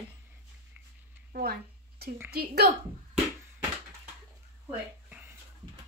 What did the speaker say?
1, 2, 3, go! Wait.